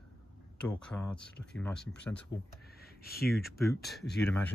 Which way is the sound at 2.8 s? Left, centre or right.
Left.